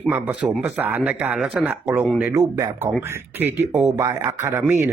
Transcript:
มาผสมผสานในการลักษณะลงในรูปแบบของ KTO by Academy.